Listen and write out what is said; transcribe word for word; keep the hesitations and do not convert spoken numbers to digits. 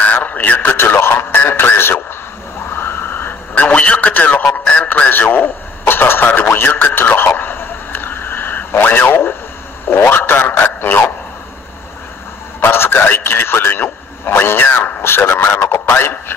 Yëkkati loxoom intéressé wu. Bi mu yëkkatee loxoom intéressé wu, Oustaz Sadibou yëkkati loxoom, ma ñëw waxtaan ak ñoom parce que ay kilifa lañu. Ma ñaan monsieur le maire na ko bàyyi.